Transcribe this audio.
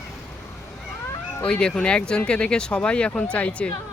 ওই দেখুন, একজনকে দেখে সবাই এখন চাইছে।